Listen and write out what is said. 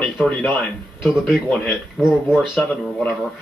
2039, till the big one hit, World War VII or whatever.